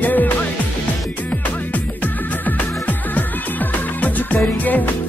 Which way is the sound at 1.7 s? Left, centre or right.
Left.